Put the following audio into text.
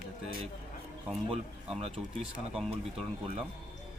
যাতে কম্বল আমরা 34খানা কম্বল বিতরণ করলাম।